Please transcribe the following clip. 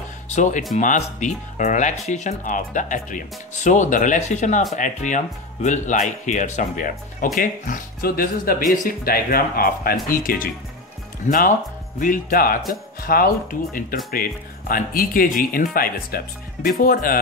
So it masks the relaxation of the atrium. So the relaxation of atrium will lie here somewhere. Okay, so this is the basic diagram of an EKG. Now we'll talk how to interpret an EKG in 5 steps. Before